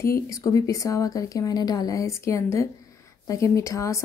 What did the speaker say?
इसको भी पिसा हुआ करके मैंने डाला है इसके अंदर ताकि मिठास।